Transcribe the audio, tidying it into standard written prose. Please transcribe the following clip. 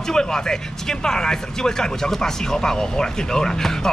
这尾偌济？一斤100来算，这尾盖无超过140块、150块啦，紧就好啦。吼。